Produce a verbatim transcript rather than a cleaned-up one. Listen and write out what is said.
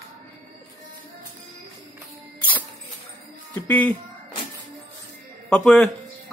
Chippy, Pappu.